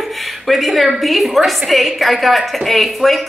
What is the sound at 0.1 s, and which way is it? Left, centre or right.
A woman's voice, centre.